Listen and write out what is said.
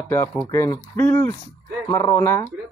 Ada bougainville merona.